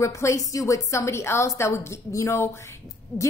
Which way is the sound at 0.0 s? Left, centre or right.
Left.